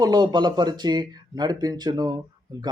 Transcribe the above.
బలపరిచి నడిపించును.